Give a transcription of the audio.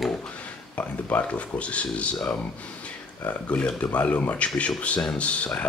In the battle, of course, this is Goliath de Malom, Archbishop of Sens. I